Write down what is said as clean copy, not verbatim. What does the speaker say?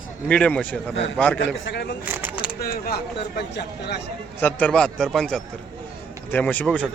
Medium म्हशी आहेत बारकेले. सगळे मग 70, 72, 75 असे. 70, 72, 75. त्या म्हशी बघू शकता.